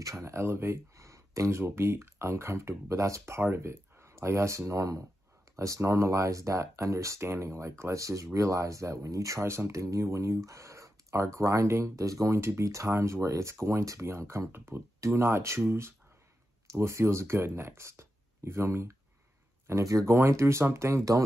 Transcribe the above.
You're trying to elevate, things will be uncomfortable, but that's part of it. Like, that's normal. Let's normalize that understanding. Like, let's just realize that when you try something new, when you are grinding, there's going to be times where it's going to be uncomfortable. Do not choose what feels good next. You feel me? And if you're going through something, don't